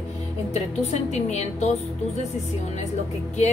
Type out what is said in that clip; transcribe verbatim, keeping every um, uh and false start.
Entre tus sentimientos, tus decisiones, lo que quieres.